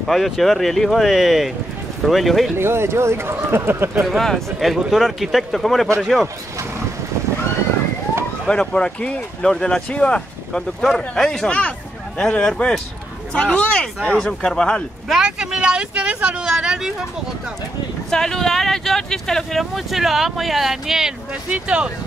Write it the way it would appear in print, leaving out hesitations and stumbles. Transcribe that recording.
Fabio Echeverry, el hijo de Rubelio Gil. El hijo de yo, digo. ¿Qué más? El futuro arquitecto, ¿cómo le pareció? Bueno, por aquí los de la Chiva, conductor, Edison. Déjese ver pues. ¡Salude! Edison Carvajal. Vean que mira, es quiere saludar al hijo en Bogotá. Saludar a George, que lo quiero mucho y lo amo, y a Daniel. Besitos.